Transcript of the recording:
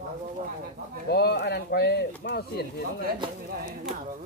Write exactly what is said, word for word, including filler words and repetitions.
บ่อันนั้นข่อยมาเอาเสียนที่ตรงนั้น